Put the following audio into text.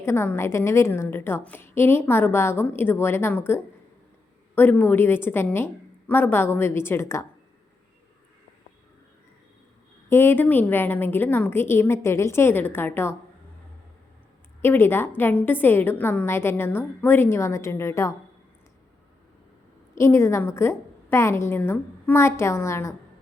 നന്നായി തന്നെ വരുന്നുണ്ട് കേട്ടോ. ഇനി മറുഭാഗം ഇതുപോലെ നമുക്ക് ഒരു മൂടി വെച്ച് തന്നെ മറുഭാഗം വേവിച്ചെടുക്കാം. ഏത് മീൻ വേണമെങ്കിലും നമുക്ക് ഈ മെത്തേഡിൽ ചെയ്തെടുക്കാം കേട്ടോ. ഇവിടെ ഇതാ രണ്ട് സൈഡും നന്നായി തന്നെ ഒന്ന് മൊരിഞ്ഞു വന്നിട്ടുണ്ട് കേട്ടോ. ഇനി ഇത് നമുക്ക് പാനിൽ നിന്നും മാറ്റാവുന്നതാണ്.